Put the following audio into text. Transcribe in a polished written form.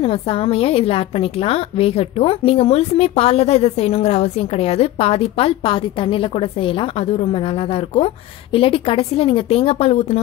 நம்ம சாமையை இதில் ஆட் பண்ணிக்கலாம். வேகட்டும். நீங்கள் முழுசுமே பாலில் தான் இதை செய்யணுங்கிற அவசியம் கிடையாது. பாதி பால் பாதி தண்ணியில் கூட செய்யலாம். அதுவும் ரொம்ப நல்லா தான் இருக்கும். இல்லாட்டி கடைசியில் நீங்கள் தேங்காய் பால் ஊற்றினா.